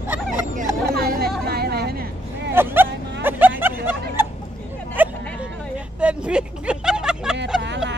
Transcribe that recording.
ลายอะไรเนี่ยแม่ลายม้าเป็นลายเสือ เต้นพริก แม่ตาลาย